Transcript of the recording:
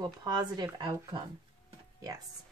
A positive outcome. Yes.